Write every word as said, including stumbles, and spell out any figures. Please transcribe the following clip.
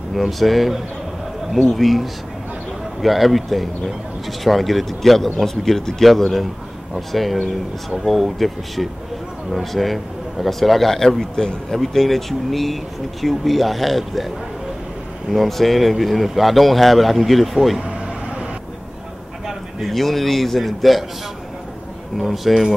You know what I'm saying? Movies. We got everything, man. We just trying to get it together. Once we get it together, then I'm saying it's a whole different shit. You know what I'm saying? Like I said, I got everything. Everything that you need from Q B, I have that. You know what I'm saying? And, and if I don't have it, I can get it for you. The unity is in the depths. You know what I'm saying?